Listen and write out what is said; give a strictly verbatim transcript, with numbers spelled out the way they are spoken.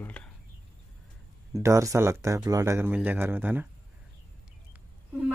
डर सा लगता है ब्लड अगर मिल जाए घर में तो, है ना।